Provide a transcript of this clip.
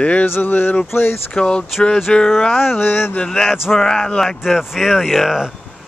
There's a little place called Treasure Island, and that's where I like to feel ya.